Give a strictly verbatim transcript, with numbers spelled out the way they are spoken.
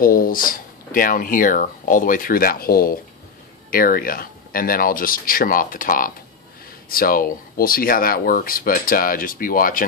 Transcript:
Holes down here all the way through that whole area, and then I'll just trim off the top. So we'll see how that works, but uh, just be watching.